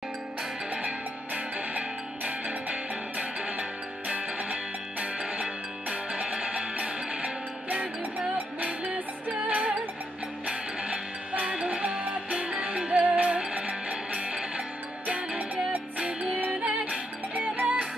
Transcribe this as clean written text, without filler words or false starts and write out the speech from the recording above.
Can you help me, mister? Find the working under. Can I get to Munich in a